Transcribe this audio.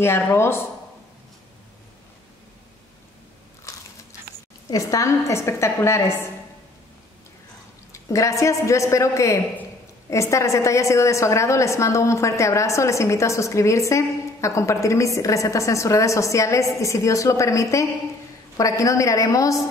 Y arroz. Están espectaculares. Gracias, yo espero que esta receta haya sido de su agrado. Les mando un fuerte abrazo, les invito a suscribirse, a compartir mis recetas en sus redes sociales y si Dios lo permite, por aquí nos miraremos.